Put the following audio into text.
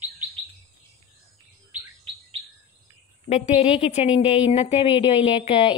ബത്തേരി കിച്ചണിന്റെ ഇന്നത്തെ വീഡിയോയിലേക്ക്.